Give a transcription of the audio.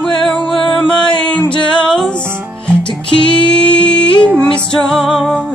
Where were my angels to keep me strong?